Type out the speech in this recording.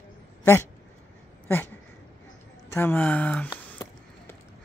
Ver. Ver. Tamam.